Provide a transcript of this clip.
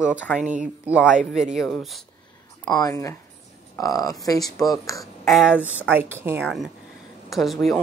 Little tiny live videos on Facebook as I can, because we